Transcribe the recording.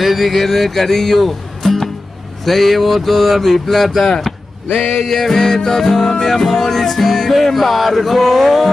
Le dije en el cariño, se llevó toda mi plata, le llevé todo mi amor y sin embargo.